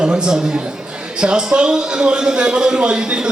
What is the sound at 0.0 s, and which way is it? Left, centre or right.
A man's voice, centre.